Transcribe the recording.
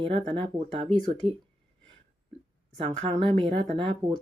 ratanabhūtavisuddhi, saṅghaṃ name ratanabhū.